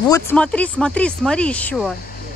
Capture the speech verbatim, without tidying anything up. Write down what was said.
Вот смотри, смотри, смотри еще.